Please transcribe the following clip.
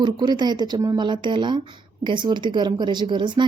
कुरकुरीत आहे, त्याच्यामुळे मला त्याला गॅसवरती गरम करायची गरज नाही.